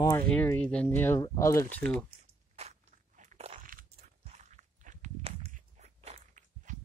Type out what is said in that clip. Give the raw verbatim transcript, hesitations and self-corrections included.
More eerie than the other two.